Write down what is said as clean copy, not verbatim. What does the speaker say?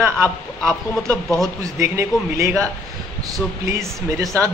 आपको मतलब बहुत कुछ देखने को मिलेगा। सो प्लीज़ मेरे साथ।